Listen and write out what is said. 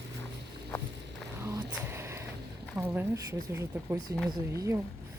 От. Але щось вже так осінню завіяло.